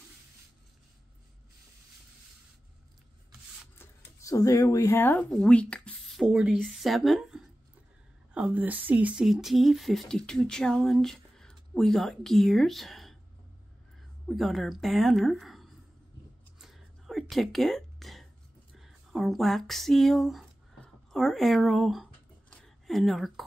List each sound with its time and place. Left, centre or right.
3.7 s speech: centre
14.2 s speech: centre
16.5 s whispering: centre
18.8 s a sound: centre